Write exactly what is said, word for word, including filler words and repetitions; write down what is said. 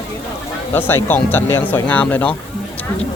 แล้วใส่กล่องจัดเรียงสวยงามเลยเนาะ